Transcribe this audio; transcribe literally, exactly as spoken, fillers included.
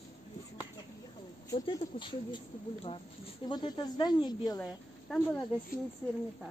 Вот это Кустодиевский бульвар. И вот это здание белое, там была гостиница «Эрмитаж».